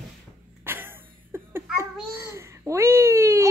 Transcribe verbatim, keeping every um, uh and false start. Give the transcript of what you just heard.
Wee!